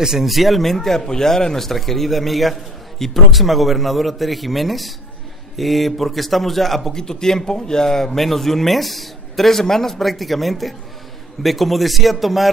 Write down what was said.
Esencialmente a apoyar a nuestra querida amiga y próxima gobernadora Tere Jiménez, porque estamos ya a poquito tiempo, ya menos de un mes, 3 semanas prácticamente, de, como decía, tomar.